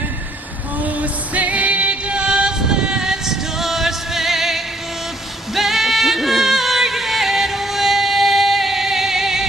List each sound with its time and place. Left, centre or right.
0.8 s music: right; by 9.5 s centre